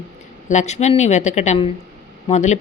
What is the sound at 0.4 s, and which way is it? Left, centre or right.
A woman's voice, left.